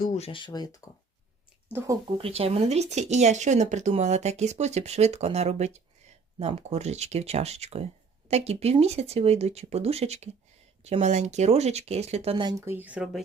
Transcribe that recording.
Дуже швидко. Духовку включаємо на 200, і я щойно придумала такий спосіб швидко наробити нам коржичків чашечкою. Такі півмісяці вийдуть, чи подушечки, чи маленькі рожечки, якщо тоненько їх зробити.